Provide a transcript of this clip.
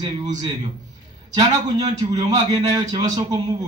Ebibuuzo ebyo kyanaku nnyo nti buli omu agendayo kye basooka omubuuza.